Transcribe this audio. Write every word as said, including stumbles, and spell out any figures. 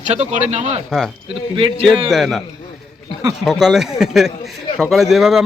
ইচ্ছা তো করে না আমার, হ্যাঁ, কিন্তু পেট পেট দেয় না। সকালে সকালে যেভাবে।